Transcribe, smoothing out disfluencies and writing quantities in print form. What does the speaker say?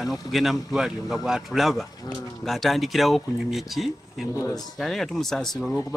N'okugenda mu ddwaliro nga bw'atulaba ng'atandikirawo okunyumya ki emboozi, ate nga tumusaasira olw'okuba.